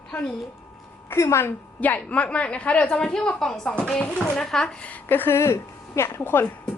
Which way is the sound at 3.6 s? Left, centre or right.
Left.